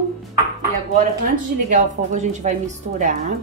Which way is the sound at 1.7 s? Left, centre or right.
Centre.